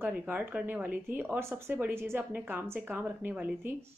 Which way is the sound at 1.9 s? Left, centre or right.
Right.